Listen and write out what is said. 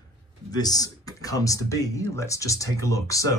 this comes to be, let's just take a look. So